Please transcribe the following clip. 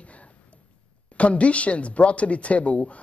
conditions brought to the table